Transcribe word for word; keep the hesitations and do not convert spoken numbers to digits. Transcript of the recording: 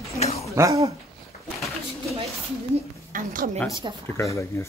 Du må ikke filme andre mennesker. Nej, det gør jeg heller ikke. Jeg.